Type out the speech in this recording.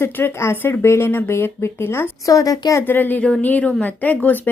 Citric acid ಬೇಳೆನ ಬೇಯಕ್ಕೆ ಬಿಟ್ಟಿಲ್ಲ. So ಅದಕ್ಕೆ ಅದರಲ್ಲಿರೋ ನೀರು ಮತ್ತೆ.